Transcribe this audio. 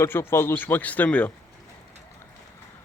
Çok fazla uçmak istemiyor.